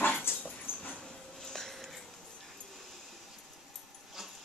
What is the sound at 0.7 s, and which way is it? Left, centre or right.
Dog, left.